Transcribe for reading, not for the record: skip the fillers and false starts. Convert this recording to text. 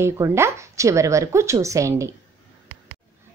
చేయకుండా చివరి వరకు చూసేయండి.